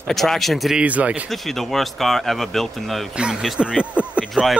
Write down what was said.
Attraction to these, like. It's literally the worst car ever built in the human history. It drives.